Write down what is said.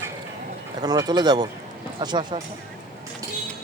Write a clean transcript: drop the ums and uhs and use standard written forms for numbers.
এখন আমরা চলে যাব। আসো আসো আসো।